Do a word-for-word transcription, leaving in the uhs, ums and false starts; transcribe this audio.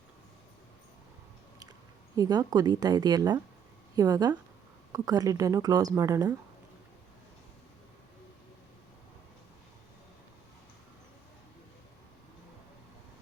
ಈಗ ಕುದೀತಾ ಇದೆಯಲ್ಲ, ಇವಾಗ ಕುಕ್ಕರ್ ಲಿಡ್ಡನ್ನು ಕ್ಲೋಸ್ ಮಾಡೋಣ.